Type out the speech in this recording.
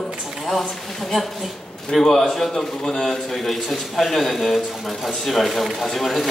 잖아요. 그렇다면 네. 그리고 아쉬웠던 부분은 저희가 2018년에는 정말 다치지 말자고 다짐을 했는데.